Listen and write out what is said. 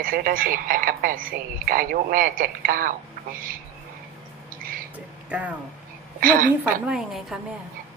ซื้อได้48กับ84กับอายุแม่79 79งวดนี้ฝันว่ายังไงคะแม่?